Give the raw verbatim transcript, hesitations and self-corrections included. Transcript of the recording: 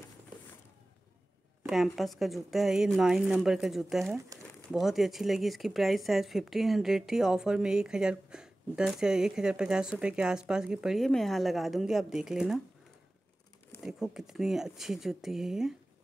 Campus का जूता है ये, नाइन नंबर का जूता है, बहुत ही अच्छी लगी। इसकी प्राइस शायद फिफ्टीन हंड्रेड थी, ऑफर में एक हज़ार दस या एक हज़ार पचास रुपये के आसपास की पड़ी है। मैं यहाँ लगा दूँगी, आप देख लेना। देखो कितनी अच्छी जूती है ये।